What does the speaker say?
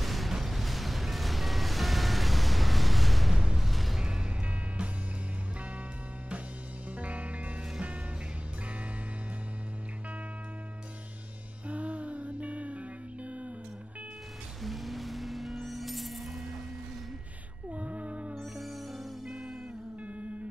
Banana, watermelon.